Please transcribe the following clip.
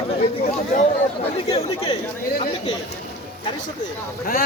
উনি কে? আপনি কে? গাড়ির সাথে?